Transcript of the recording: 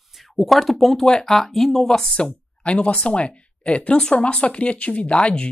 O quarto ponto é a inovação. A inovação é transformar sua criatividade.